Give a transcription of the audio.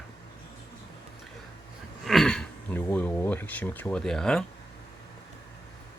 요거 핵심 키워드야.